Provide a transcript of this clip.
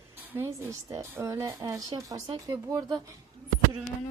Neyse işte öyle eğer şey yaparsak ve bu arada sürümünü.